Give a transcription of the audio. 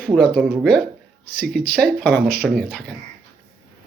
পুরাতন রোগের চিকিৎসায় পরামর্শ নিয়ে থাকেন।